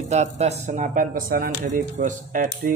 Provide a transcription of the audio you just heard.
Kita tes senapan pesanan dari Bos Edi.